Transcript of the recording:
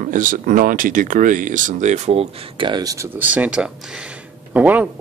is at 90 degrees and therefore goes to the centre. And what